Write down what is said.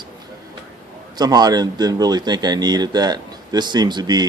Somehow I didn't really think I needed that. This seems to be